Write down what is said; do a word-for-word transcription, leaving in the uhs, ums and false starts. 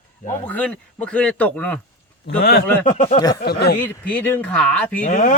โอ้เมื่อคืนเมื่อคืนตกเนาะเกือบตกเลย ผีผีดึงขาผีดึง